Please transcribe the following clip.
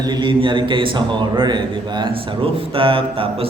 Nalilinya rin kayo sa horror eh, di ba? Sa rooftop, tapos.